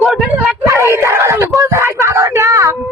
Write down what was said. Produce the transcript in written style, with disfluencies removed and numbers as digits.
না।